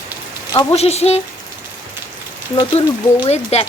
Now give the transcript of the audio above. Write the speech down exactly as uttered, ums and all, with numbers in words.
অবশেষে নতুন বউয়ের দেখা।